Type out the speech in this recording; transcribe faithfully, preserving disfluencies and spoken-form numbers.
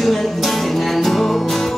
And I know.